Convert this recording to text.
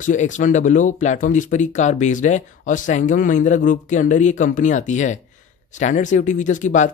X100 platform जिस पर ये कार बेस्ड है और सैंगयोंग महिंद्रा ग्रुप के अंडर ये कंपनी आती है। Standard safety features की बात।